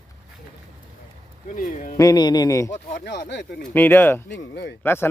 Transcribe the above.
ตัวนี้ นี่นี่นี่นี่ บ่ถอดยอดเลยตัวนี้ นี่เด้อ นิ่งเลย ลักษณะ